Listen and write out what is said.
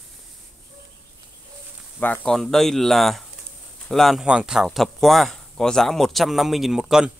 Và còn đây là lan hoàng thảo thập hoa có giá 150.000 một cân.